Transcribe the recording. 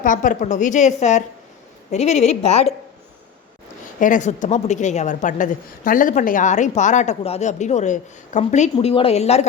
Pamper பண்ணோம். Vijay sir very very very bad. எனக்கு சுத்தமாக பிடிக்கலைங்க அவர் பண்ணது. நல்லது பண்ண யாரையும் பாராட்டக்கூடாது அப்படின்னு ஒரு கம்ப்ளீட் முடிவோட எல்லாரும்.